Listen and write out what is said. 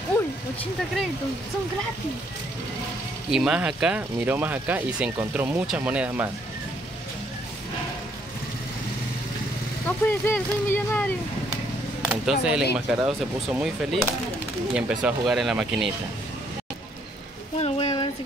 Uy, 80 créditos, son gratis. Y más acá, miró más acá y se encontró muchas monedas más. No puede ser, soy millonario. Entonces el enmascarado se puso muy feliz y empezó a jugar en la maquinita. Bueno, voy a ver si